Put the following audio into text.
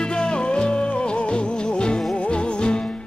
Go.